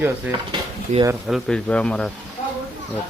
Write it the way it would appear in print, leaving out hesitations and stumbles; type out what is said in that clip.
છે તૈયાર. અલ્પેશભાઈ અમારા.